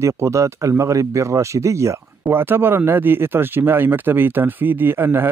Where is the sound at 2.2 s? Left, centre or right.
Right.